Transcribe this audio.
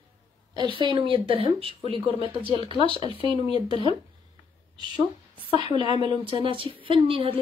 2100 درهم. شوفوا les gourmettes ديال الكلاش 2100 درهم. شو الصح والعمل متناسب فنين هاد.